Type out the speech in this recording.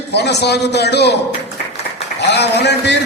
కొనసాగుతాడు. ఆ వాలంటీర్.